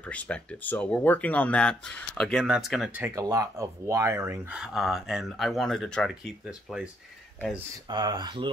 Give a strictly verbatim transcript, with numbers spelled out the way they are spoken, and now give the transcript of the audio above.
Perspective. So we're working on that. Again, that's gonna take a lot of wiring, uh, and I wanted to try to keep this place as uh, little